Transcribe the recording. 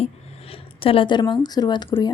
चला तर मग सुरुवात करूया.